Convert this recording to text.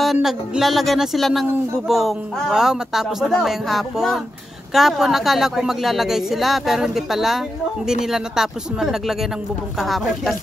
Naglalagay na sila ng bubong. Wow, matapos na mamayang hapon. Kahapon akala ko maglalagay sila, pero hindi pala. Hindi nila natapos naglagay ng bubong kahapon kasi.